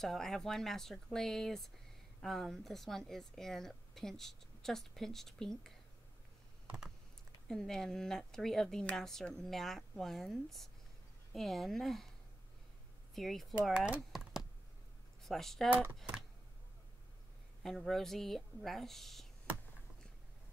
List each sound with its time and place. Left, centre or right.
0.0 s a woman's voice: centre
7.4 s a woman's voice: centre
13.1 s a woman's voice: centre
13.7 s speech: centre
15.2 s a woman's voice: centre
15.7 s speech: right
17.6 s a woman's voice: centre